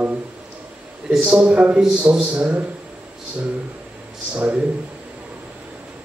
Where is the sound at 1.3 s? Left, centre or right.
Right.